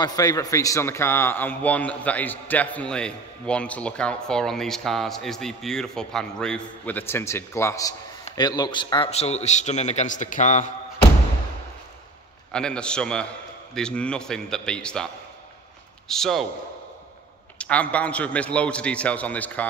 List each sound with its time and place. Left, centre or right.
0.0 s a man's voice: centre
12.5 s a man's voice: centre
16.1 s a man's voice: centre
17.6 s a man's voice: centre